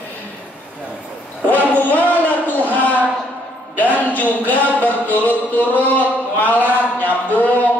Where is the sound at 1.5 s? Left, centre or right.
Left.